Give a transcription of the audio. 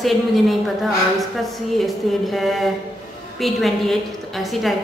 Shade मुझे नहीं पता। और इसका शेड है P28, तो ऐसी टाइप।